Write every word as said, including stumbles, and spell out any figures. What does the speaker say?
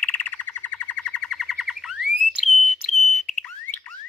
(no speech)